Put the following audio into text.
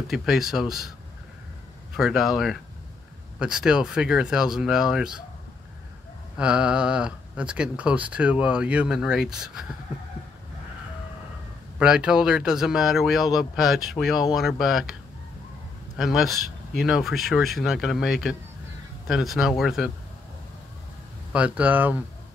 50 pesos for a dollar. But still, figure $1,000. That's getting close to human rates. But I told her it doesn't matter. We all love Patch. We all want her back. Unless you know for sure she's not going to make it, then it's not worth it. But